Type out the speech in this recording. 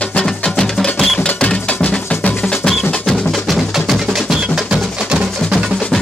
(no speech)